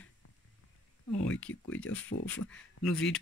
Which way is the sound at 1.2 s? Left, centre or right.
Centre.